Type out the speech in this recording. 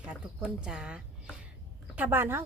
ค่ะทุกคนจ๋า ถ้าบ้านเฮา